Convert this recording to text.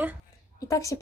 I tak się